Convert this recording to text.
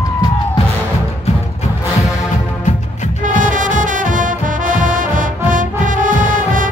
(no speech)